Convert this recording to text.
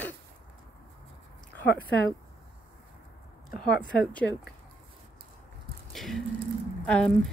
Heartfelt joke.